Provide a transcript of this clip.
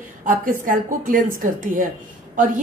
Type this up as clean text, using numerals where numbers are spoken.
आपके स्कैल्प को क्लेंस करती है। और ये